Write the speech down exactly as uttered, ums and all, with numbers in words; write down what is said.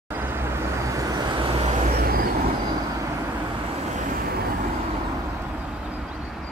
(no speech)